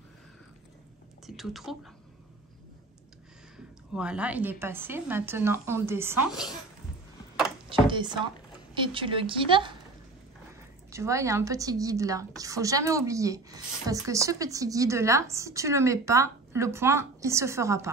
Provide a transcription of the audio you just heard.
C'est tout trouble. Voilà, il est passé. Maintenant, on descend. Tu descends et tu le guides. Tu vois, il y a un petit guide là qu'il faut jamais oublier. Parce que ce petit guide là, si tu le mets pas, le point, il se fera pas.